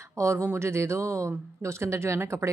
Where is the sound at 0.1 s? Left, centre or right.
Right.